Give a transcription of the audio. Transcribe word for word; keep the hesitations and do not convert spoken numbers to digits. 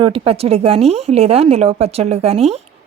రోటి పచ్చడి కానీ లేదా నిలవ పచ్చళ్ళు కానీ.